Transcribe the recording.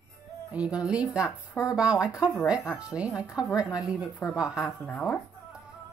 And you're going to leave that for about, I cover it actually, I cover it and I leave it for about half an hour.